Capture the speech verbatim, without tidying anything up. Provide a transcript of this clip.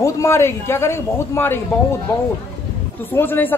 बहुत मारेगी, क्या करेगी, बहुत मारेगी, बहुत बहुत, तू सोच नहीं सकता।